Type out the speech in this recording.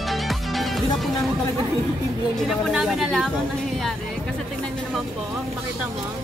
Hindi na po namin talaga naiintindihan yung mga Hindi na po namin alam nangyayari dito. ang nangyayari. Kasi tingnan niyo naman po, pakita mo.